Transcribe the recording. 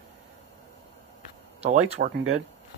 The light's working good.